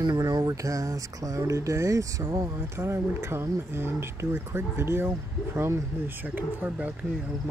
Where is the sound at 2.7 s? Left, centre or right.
Right.